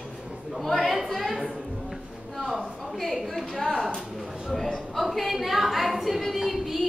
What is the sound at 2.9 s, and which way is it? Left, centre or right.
A woman's voice, centre.